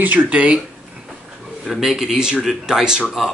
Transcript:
Your date, it'll make it easier to dice her up.